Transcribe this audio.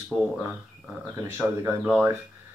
Sport are going to show the game live.